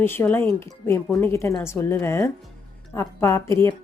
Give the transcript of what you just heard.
விஷயம்லாம் என் பொண்ணுக்கிட்ட நான் சொல்லுவேன். அப்பா, பெரிய.